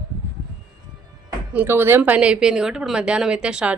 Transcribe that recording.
ఇంకా ఉదయం పని అయిపోయింది కాబట్టి ఇప్పుడు మధ్యాహ్నం అయితే స్టార్ట్.